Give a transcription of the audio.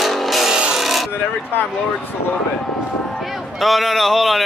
And then every time lower just a little bit. Oh, no, no, hold on.